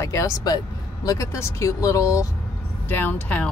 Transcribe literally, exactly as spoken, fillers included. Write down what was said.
I guess, but look at this cute little downtown.